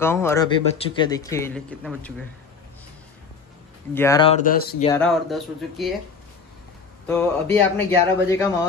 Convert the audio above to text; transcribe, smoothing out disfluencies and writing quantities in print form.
और अभी बज चुके हैं, देखिए कितने बज चुके हैं, 11:10, 11:10 हो चुकी है। तो अभी आपने 11 बजे का माहौल।